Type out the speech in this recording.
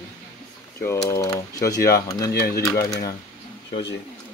就休息啦，反正今天也是礼拜天啦，休息。